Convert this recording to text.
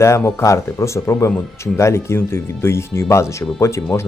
Кидаємо карти, просто пробуємо чим далі кинути до їхньої бази, щоб потім можна.